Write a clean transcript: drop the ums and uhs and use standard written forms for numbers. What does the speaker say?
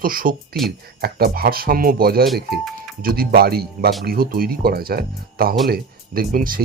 শক্তির একটা ভারসাম্য বজায় রেখে যদি বাড়ি বা গৃহ তৈরি করা যায়, তাহলে দেখবেন সেই।